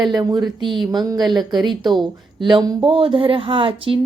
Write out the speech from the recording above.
मूर्ती मंगल करीतो लंबोदर हा.